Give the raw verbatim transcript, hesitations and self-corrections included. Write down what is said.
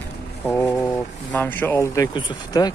Xo'p, mana shu oldidagi kuzovda.